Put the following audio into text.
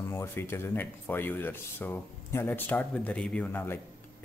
More features in it for users. So yeah, let's start with the review now. Like,